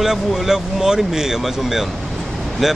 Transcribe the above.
Eu levo 1h30, mais ou menos, né?